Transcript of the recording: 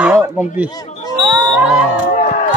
Longpi.